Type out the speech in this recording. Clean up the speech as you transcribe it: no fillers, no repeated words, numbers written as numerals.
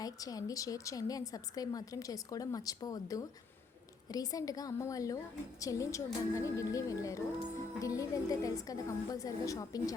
Like చేయండి, share చేయండి and subscribe మాత్రం చేసుకోవడం మర్చిపోవద్దు. రీసెంట్గా అమ్మ వాళ్ళు చెల్లిని చూడడానికని ఢిల్లీ వెళ్ళారు. ఢిల్లీ వెళ్తే తెలుసు కదా, కంపల్సరీగా షాపింగ్.